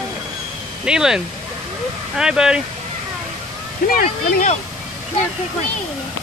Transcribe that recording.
Neelan. Hi, buddy. Come here, let me help. Come here, quick.